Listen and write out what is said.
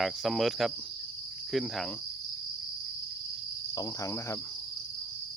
จาก submerse ครับ ขึ้นถัง สองถังนะครับ